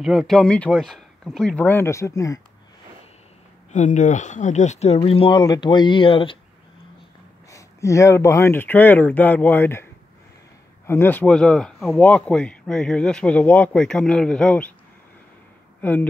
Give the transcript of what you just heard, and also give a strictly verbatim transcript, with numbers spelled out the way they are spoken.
You don't have to tell me twice. Complete veranda sitting there. And uh, I just uh, remodeled it the way he had it. He had it behind his trailer that wide. And this was a, a walkway right here. This was a walkway coming out of his house. And